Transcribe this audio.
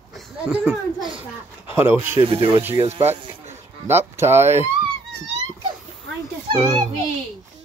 I don't know what I'm playing that. I know what she'll be doing when she gets back. Nap time. I just wee.